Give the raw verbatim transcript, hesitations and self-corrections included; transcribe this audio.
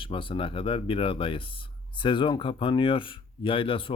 Yarışmasına kadar bir aradayız. Sezon kapanıyor. Yaylası.